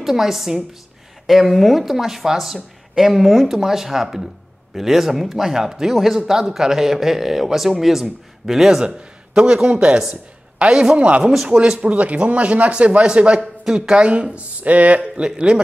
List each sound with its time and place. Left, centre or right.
0.0 s speech: centre; by 15.2 s right
15.2 s speech: centre